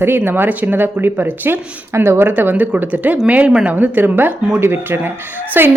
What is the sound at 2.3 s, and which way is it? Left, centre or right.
A woman's voice, right.